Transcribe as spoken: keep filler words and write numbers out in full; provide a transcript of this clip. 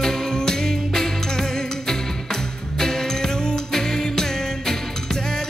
Going behind that old gray man.